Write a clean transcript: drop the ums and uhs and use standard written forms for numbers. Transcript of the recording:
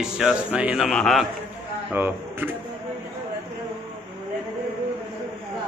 വിശ്വസ്മൈ നമഃ. ഓ.